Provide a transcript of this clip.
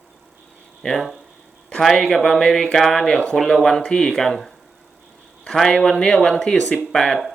นะ ไทยกับอเมริกาเนี่ยคนละวันที่กัน ไทยวันนี้วันที่ 18